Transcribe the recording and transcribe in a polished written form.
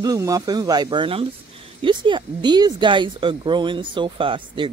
Blue muffin viburnums. You see, these guys are growing so fast. They're